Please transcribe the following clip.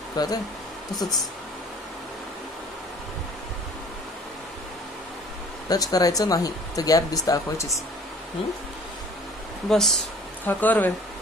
कळतंय? तसंच टच करायचं नाही तर गॅप दिसतं दाखवायचीच. बस, हा कर्व आहे.